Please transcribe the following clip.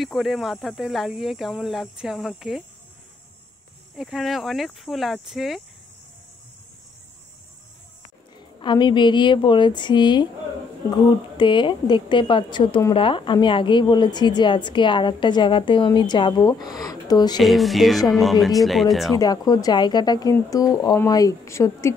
করে মাথাতে লাগিয়ে কেমন লাগছে আমাকে। এখানে অনেক ফুল আছে। আমি বেরিয়ে পড়েছি ঘুরতে, দেখতে পাচ্ছ তোমরা। আমি আগেই বলেছি যে আজকে আর একটা জায়গাতেও আমি যাব, তো সেই উদ্দেশ্যে আমি বেরিয়ে পড়েছি। দেখো জায়গাটা কিন্তু অমায়িক, সত্যি।